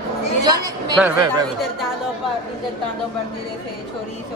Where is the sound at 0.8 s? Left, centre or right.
Centre.